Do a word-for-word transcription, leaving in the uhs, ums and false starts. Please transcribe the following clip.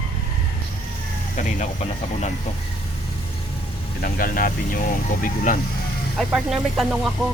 Kanina ko pa nasabunan to. Tinanggal natin yung tubig ulan. Ay, partner, may tanong ako.